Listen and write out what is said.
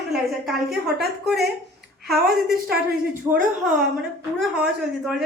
লাগছে। কালকে হঠাৎ করে হাওয়া দিতে স্টার্ট হয়েছে, ঝোড়ো হাওয়া, মানে পুরো হাওয়া চলছে, দরজা।